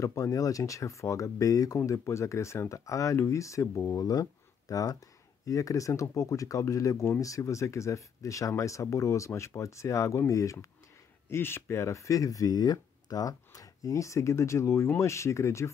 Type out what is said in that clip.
Outra panela a gente refoga bacon, depois acrescenta alho e cebola, tá? E acrescenta um pouco de caldo de legumes se você quiser deixar mais saboroso, mas pode ser água mesmo. E espera ferver, tá? E em seguida dilui uma xícara de